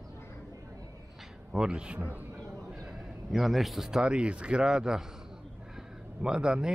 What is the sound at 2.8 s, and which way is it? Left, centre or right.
A man's voice, centre.